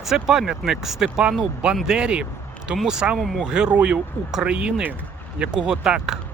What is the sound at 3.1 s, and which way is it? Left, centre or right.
Speech, centre.